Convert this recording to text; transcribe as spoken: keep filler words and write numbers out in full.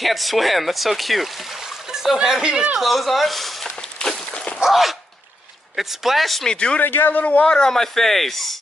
Can't swim. That's so cute. It's so heavy with clothes on. Ah! It splashed me, dude. I got a little water on my face.